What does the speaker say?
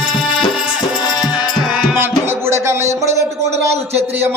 మంత్రుల కూడా కన్నా ఎప్పుడు పెట్టుకోండి రాదు క్షత్రియ.